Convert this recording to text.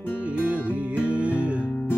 Clear the air.